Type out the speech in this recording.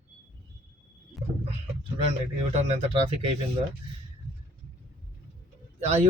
చూడండి యూటర్న్ ఎంత ట్రాఫిక్ అయిపోయిందో. ఆ.